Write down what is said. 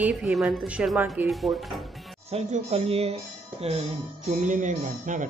हेमंत शर्मा की report. Sir, जो कल ये चुमली में घटना।